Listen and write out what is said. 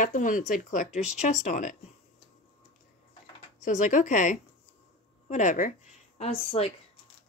Got the one that said Collector's Chest on it. So I was like, okay, whatever. I was like,